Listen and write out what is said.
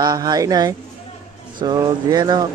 অহাই নাই। চ' যিয়ে নহওক।